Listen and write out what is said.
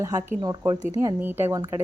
ಹಾಕಿ ನೋಡ್ಕೊಳ್ತೀನಿ. ಅದು ನೀಟಾಗಿ ಒಂದು ಕಡೆ.